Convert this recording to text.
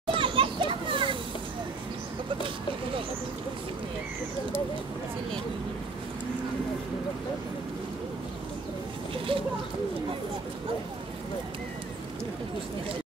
Только тут сильнее.